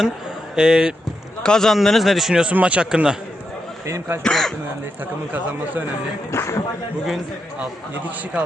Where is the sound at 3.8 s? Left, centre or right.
Right.